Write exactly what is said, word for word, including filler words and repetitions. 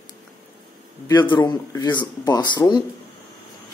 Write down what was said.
Bedroom with bathroom.